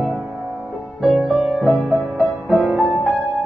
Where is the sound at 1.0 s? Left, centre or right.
Centre.